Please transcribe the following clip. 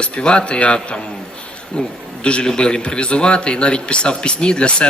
Співати, я там, ну, дуже любив імпровізувати і навіть писав пісні для себе.